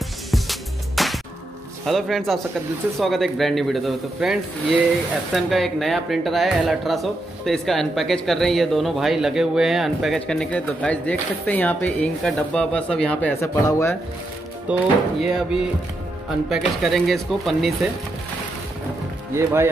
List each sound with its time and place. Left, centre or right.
0.3 s music: centre
1.9 s speech: centre
14.7 s speech: centre
19.3 s speech: centre